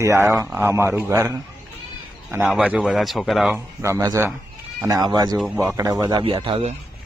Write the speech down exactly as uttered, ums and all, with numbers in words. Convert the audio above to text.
આવ્યો. આ મારું ઘર અને આ બાજુ બધા છોકરાઓ રમે છે અને આ બાજુ બોકડે બધા બેઠા છે.